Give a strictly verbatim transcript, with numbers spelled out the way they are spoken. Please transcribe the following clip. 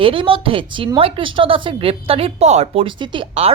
এরই মধ্যে চিন্ময় কৃষ্ণ দাসের গ্রেপ্তারির পর পরিস্থিতি আরও।